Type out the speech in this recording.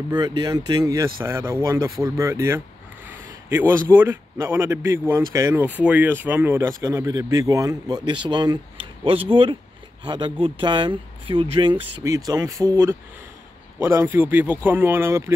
Birthday and thing. Yes, I had a wonderful birthday. It was good. Not one of the big ones, because you know 4 years from now that's gonna be the big one. But this one was good. Had a good time. Few drinks, we eat some food. What and few people come round and we play.